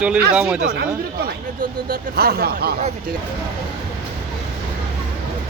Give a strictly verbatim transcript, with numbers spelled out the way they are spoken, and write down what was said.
চল্লিশ দাম হইতেছে না? হ্যাঁ হ্যাঁ হ্যাঁ ঠিক আছে।